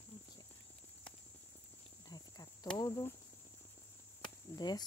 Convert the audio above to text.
Aqui, ó. Vai ficar todo dessa.